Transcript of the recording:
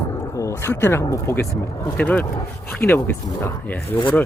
상태를 한번 보겠습니다. 상태를 확인해 보겠습니다. 예, 요거를.